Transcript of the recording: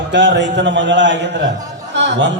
ಪಕ್ಕ ರೈತನ ಮಗಳ ಆಗಿದ್ರ ಒಂದ್.